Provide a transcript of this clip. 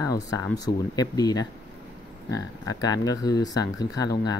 930 FD นะ อาการก็คือสั่งขึ้นค่าโรงงาน